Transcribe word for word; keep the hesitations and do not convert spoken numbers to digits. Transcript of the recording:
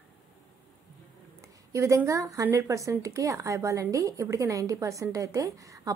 ఈ విధంగా హండ్రెడ్ పర్సెంట్కి అవ్వాలండి. ఇప్పటికే నైంటీ పర్సెంట్ అయితే.